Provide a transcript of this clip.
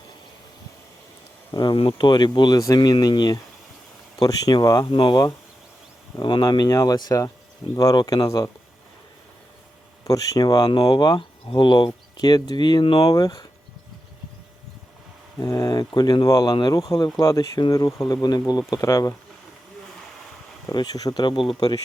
В моторі були замінені поршнева нова. Вона мінялася 2 роки назад. Поршнева нова, головки дві нових. Колінвала не рухали, вкладишів не рухали, бо не було потреби. Коротше, що треба було.